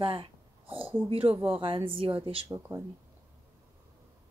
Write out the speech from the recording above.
و خوبی رو واقعا زیادش بکنیم.